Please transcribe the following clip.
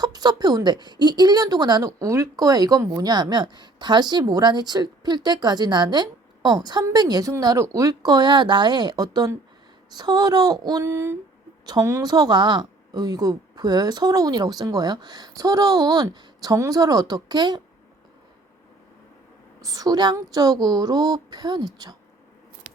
섭섭해 운대. 이 1년 동안 나는 울 거야. 이건 뭐냐 하면 다시 모란이 필 때까지 나는 360날을 울 거야. 나의 어떤 서러운 정서가 이거 보여요? 서러운이라고 쓴 거예요. 서러운 정서를 어떻게 수량적으로 표현했죠.